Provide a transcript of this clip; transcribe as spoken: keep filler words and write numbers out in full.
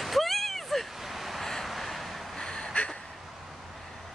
Please!